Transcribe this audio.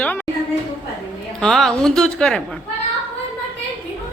હા, ઊંધું જ કરે પણ.